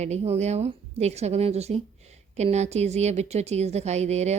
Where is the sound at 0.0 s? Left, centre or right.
Right.